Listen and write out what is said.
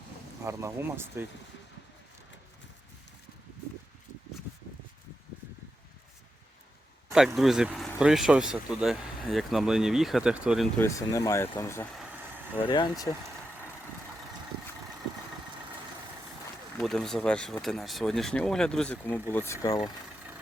Гарна гума стоїть. Так, друзі, пройшовся туди, як на Млинів їхати, хто орієнтується, немає там вже варіантів. Будемо завершувати наш сьогоднішній огляд, друзі, кому було цікаво.